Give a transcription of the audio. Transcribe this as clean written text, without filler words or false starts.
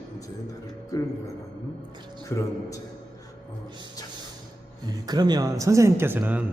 이제 나를 끌고 가는 그런 이제 작품. 그러면 선생님께서는.